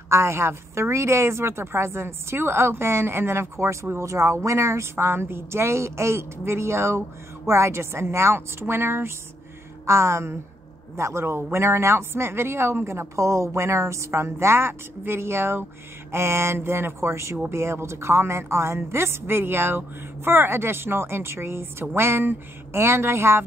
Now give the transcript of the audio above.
I have 3 days worth of presents to open, and then of course we will draw winners from the day 8 video where I just announced winners. That little winner announcement video. I'm going to pull winners from that video, and then of course you will be able to comment on this video for additional entries to win. And I have